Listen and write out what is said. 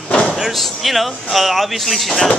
There's, you know, obviously she's not.